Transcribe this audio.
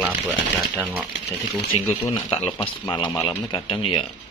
Kelabakan kadang kok. Jadi kucingku tuh nak tak lepas malam-malam kadang ya.